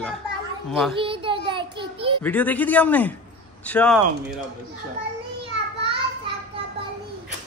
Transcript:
Video देखी थी आपने? अच्छा मेरा बच्चा।